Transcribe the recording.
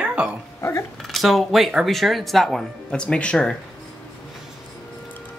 Okay. So wait, are we sure it's that one? Let's make sure.